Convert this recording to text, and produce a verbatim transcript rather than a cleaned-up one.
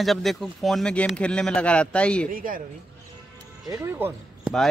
जब देखो फोन में गेम खेलने में लगा रहता है ये। एक भी कौन? भाई।